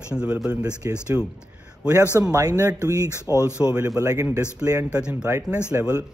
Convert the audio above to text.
Options available in this case too. We have some minor tweaks also available, like in display and touch and brightness level.